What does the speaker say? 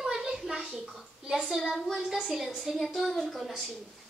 Mueble es mágico, le hace dar vueltas y le enseña todo el conocimiento.